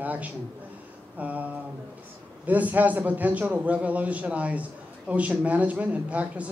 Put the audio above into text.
Action. This has the potential to revolutionize ocean management and practices.